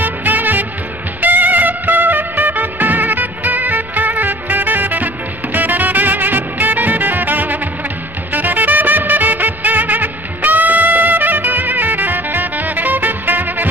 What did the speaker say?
(no speech)